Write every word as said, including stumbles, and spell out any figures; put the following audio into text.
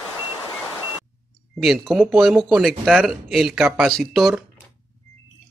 Bien, ¿cómo podemos conectar el capacitor?